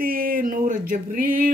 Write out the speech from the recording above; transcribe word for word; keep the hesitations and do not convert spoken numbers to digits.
Nuura Jabriil.